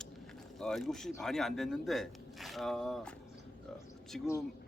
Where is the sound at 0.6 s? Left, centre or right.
Centre.